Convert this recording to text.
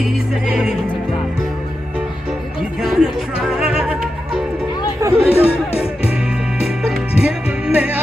Easy. You gotta try.